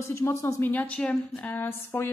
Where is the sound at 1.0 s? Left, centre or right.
Left.